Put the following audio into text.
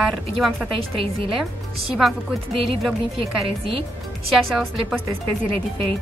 Eu am stat aici 3 zile și v-am făcut daily vlog din fiecare zi și așa o să le postez pe zile diferite.